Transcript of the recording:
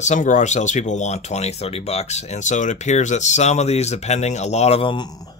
Some garage sales people want 20, 30 bucks. And so it appears that some of these, depending, a lot of them,